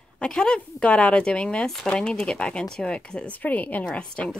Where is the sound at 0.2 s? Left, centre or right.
Centre.